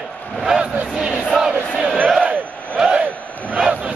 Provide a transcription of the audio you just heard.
Красно-синий самый сильный! Эй! Эй!